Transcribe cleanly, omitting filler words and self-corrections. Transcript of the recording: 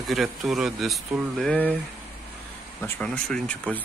Zgârietură destul de nașpa, nu știu din ce poziție.